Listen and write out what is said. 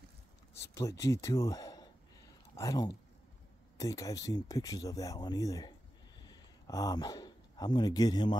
Split G2, I don't think I've seen pictures of that one either. I'm gonna get him.